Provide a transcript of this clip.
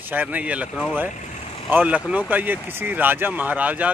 शहर नहीं, ये लखनऊ है। और लखनऊ का ये किसी राजा महाराजा।